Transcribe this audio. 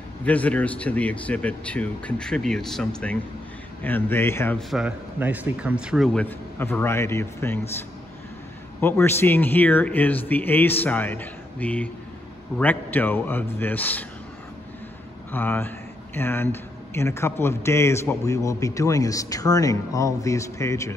Visitors to the exhibit to contribute something, and they have nicely come through with a variety of things. What we're seeing here is the A side, the recto of this. And in a couple of days, what we will be doing is turning all of these pages.